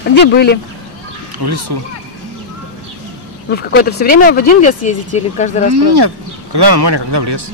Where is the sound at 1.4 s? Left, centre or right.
Right.